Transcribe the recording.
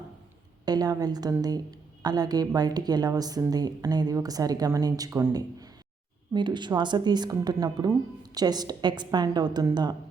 ఎలా వెళ్తుంది, అలాగే బయటికి ఎలా వస్తుంది అనేది ఒకసారి గమనించుకోండి. మీరు శ్వాస తీసుకుంటున్నప్పుడు చెస్ట్ ఎక్స్పాండ్ అవుతుందా?